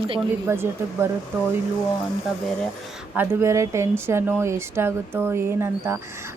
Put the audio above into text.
ಅಂದ್ಕೊಂಡಿದ್ದ ಬಜೆಟಿಗೆ ಬರುತ್ತೋ ಇಲ್ವೋ ಅಂತ ಬೇರೆ, ಅದು ಬೇರೆ ಟೆನ್ಷನು, ಎಷ್ಟಾಗುತ್ತೋ ಏನಂತ.